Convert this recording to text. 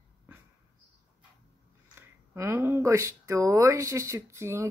Gostoso suquinho.